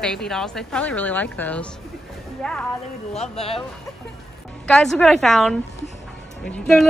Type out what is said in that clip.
Baby dolls, they'd probably really like those. Yeah, they would love those. Guys, look what I found. They're